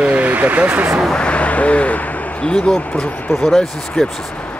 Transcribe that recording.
Η κατάσταση λίγο προχωράει στις σκέψεις.